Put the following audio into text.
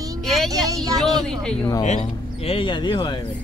Ella y yo, dije yo. No. Ella dijo, Ever.